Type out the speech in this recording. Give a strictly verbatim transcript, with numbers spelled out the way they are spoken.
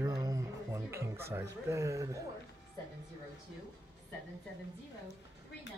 Room, one king size bed. Or seven zero two, seven seven zero, three nine.